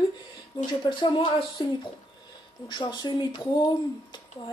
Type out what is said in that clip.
Donc j'appelle ça moi un semi-pro. Donc je suis un semi-pro, ouais.